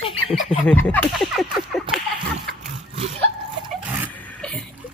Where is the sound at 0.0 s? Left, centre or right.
Left.